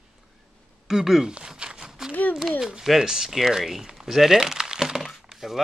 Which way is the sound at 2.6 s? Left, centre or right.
Centre.